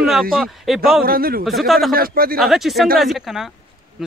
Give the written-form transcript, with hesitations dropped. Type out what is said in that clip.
په اباو دي. زه تا ته هغه چې څنګه راځي کنه. نو.